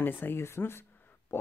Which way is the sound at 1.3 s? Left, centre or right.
Left.